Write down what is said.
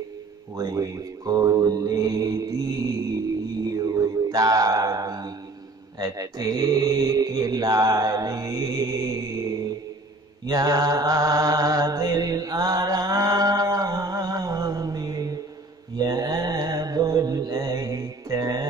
وفي كل ضيقي وتعبي أتكل عليك. يا قاضي الأرامل، يا أبو الأيتام.